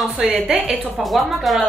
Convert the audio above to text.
No soy de té, esto es para Juanma, que ahora le